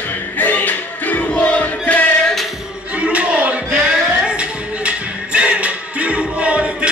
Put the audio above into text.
Hey, do the water dance. Do the water dance. Do the water dance.